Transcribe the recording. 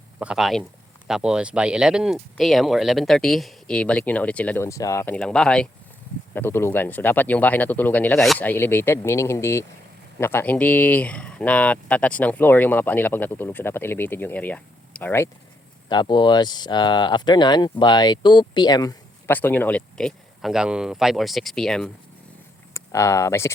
Makakain. Tapos by 11 a.m. or 11:30, ibalik nyo na ulit sila doon sa kanilang bahay natutulugan. So dapat yung bahay natutulugan nila, guys, ay elevated, meaning hindi na tatouch ng floor yung mga paa nila pag natutulog. So dapat elevated yung area. Alright? Tapos after nan, by 2 p.m., pastol nyo na ulit, okay? Hanggang 5 or 6 p.m. By 6